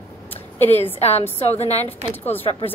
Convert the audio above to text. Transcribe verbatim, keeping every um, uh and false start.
It is. Um, so the Nine of Pentacles represents